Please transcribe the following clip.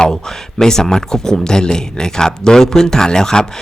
ไม่สามารถควบคุมได้เลยนะครับ โดยพื้นฐานแล้วครับ